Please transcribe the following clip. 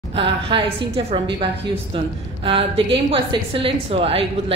Hi, Cynthia from Viva Houston. The game was excellent, so I would like.